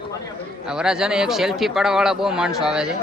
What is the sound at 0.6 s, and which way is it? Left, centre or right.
Speech, centre.